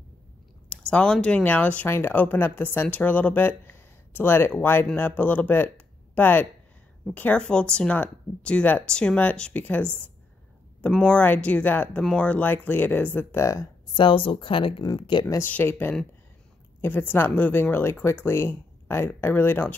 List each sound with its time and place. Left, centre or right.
0.7 s speech: centre
1.9 s speech: left
12.0 s speech: centre
13.4 s speech: left
13.9 s speech: left
15.2 s speech: left